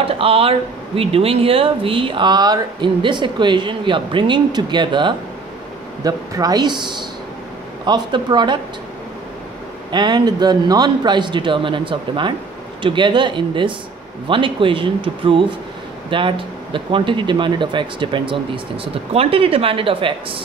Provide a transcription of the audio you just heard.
What are we doing here? We are, in this equation, we are bringing together the price of the product and the non-price determinants of demand together in this one equation to prove that the quantity demanded of X depends on these things. So the quantity demanded of X